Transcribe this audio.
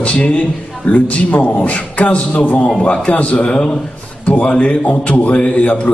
Le dimanche 15 novembre à 15h pour aller entourer et applaudir.